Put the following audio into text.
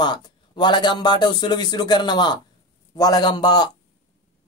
වලගම්බාට උසුළු විසුළු කරනවා. වලගම්බා.